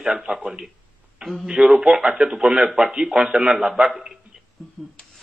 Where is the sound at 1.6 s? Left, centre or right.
Right.